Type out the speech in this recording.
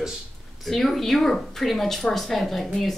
So you were pretty much force-fed like music.